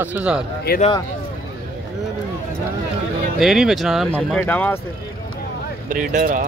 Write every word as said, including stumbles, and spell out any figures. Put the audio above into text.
दस हज़ार। एह्दा? एह् नहीं बेचना मामा। भेडां वास्ते। ब्रीडर आ।